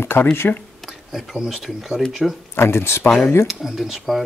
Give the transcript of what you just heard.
Encourage you. I promise to encourage you. And inspire you. And inspire.